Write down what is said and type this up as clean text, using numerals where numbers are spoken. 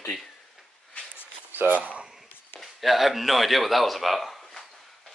Empty. So, yeah, I have no idea what that was about.